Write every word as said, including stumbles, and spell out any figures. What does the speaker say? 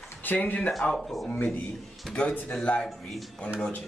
Changing the output on MIDI, you go to the library on Logic.